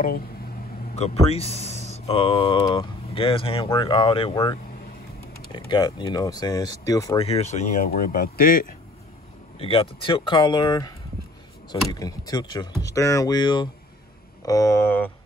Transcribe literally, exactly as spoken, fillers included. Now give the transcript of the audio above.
Caprice, uh, gas hand work, all that work. It got, you know what I'm saying, stiff right here, so you ain't gotta worry about that. You got the tilt collar, so you can tilt your steering wheel. Uh,